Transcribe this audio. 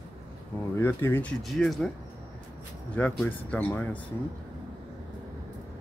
Bom, já tem 20 dias, né? Já com esse tamanho assim.